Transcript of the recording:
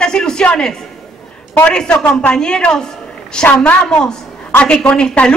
Ilusiones. Por eso, compañeros, llamamos a que con esta